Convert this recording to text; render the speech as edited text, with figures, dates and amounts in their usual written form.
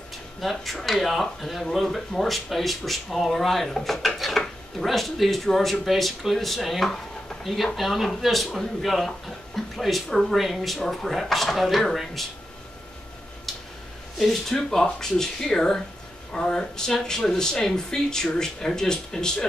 That tray out and have a little bit more space for smaller items. The rest of these drawers are basically the same. You get down into this one, we've got a place for rings or perhaps stud earrings. These two boxes here are essentially the same features. They're just, instead